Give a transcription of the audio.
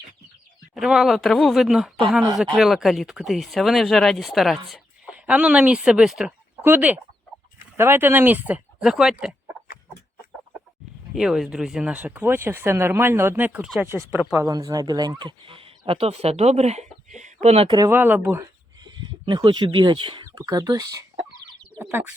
Рвала траву, видно, погано закрила калітку. Дивіться, вони вже раді старатися. Ану на місце швидко. Куди? Давайте на місце. Заходьте. І ось, друзі, наша квоча, все нормально. Одне курча щось пропало, не знаю, біленьке. А то все добре. Понакривала, бо не хочу бігати, поки дощ. А так.